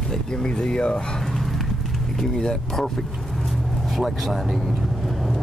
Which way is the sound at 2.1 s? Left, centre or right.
Centre.